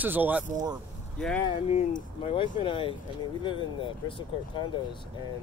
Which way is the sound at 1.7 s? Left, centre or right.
Left.